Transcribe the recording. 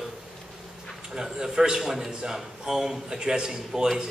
The first one is poem addressing boys.